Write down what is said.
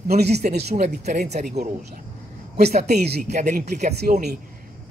Non esiste nessuna differenza rigorosa. Questa tesi, che ha delle implicazioni